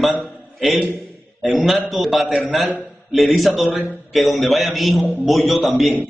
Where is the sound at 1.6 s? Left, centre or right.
Centre.